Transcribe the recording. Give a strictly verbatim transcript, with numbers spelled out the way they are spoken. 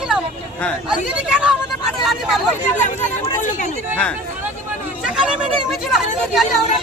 হ্যাঁ। আর দিদি কেন আমাদের পাটে লাথি মারলো? হ্যাঁ। যেখানে মিটিং মিছিল হয়, দিদি কেন?